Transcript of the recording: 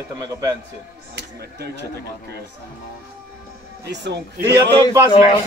Meg a Bencét. Meg töltsetek egy kört. Iszunk. Ihatok, bazd meg!